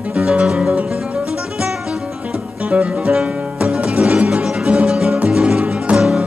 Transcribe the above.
(no speech)